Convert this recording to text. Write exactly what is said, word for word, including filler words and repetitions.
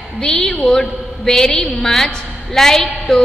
We would very much like to.